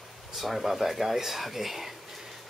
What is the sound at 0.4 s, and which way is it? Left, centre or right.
Speech, centre.